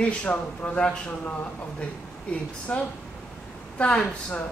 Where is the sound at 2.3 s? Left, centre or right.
Left.